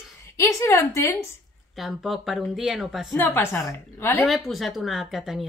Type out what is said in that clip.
I si no en tens, Tampoc per un dia no passa res. no Passa res, vale? Jo m'he posat una que tenia.